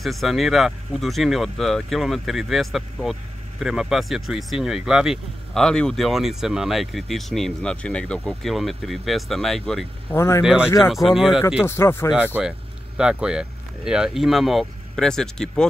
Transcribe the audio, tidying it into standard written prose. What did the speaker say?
Se sanira u dužini od kilometar i 200 prema Pasjaču i Sinjoj Glavi, ali u deonicama najkritičnijim, znači negde oko kilometar i 200 najgorih dela ćemo sanirati. Ono je katastrofa. Tako je, tako je. Imamo presečki